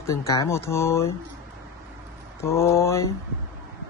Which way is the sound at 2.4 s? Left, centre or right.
Centre.